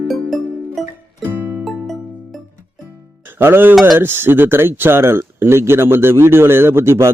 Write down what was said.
Hello viewers, இது திரைச்சாரல். இன்னைக்கு நம்ம இந்த வீடியோவில் எதை பற்றி பார்க்க